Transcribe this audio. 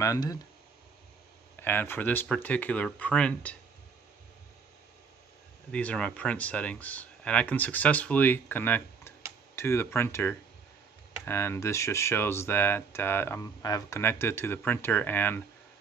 Recommended. And for this particular print, these are my print settings, and I can successfully connect to the printer, and this just shows that I have connected to the printer and